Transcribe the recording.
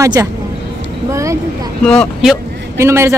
Aja. Boleh juga. Mau, yuk minum air.